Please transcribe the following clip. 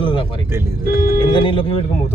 నాకు మరి. తెలీదు. ఎందుకంటే నేను లొకేషన్ పెట్టుకుని పోతున్నా.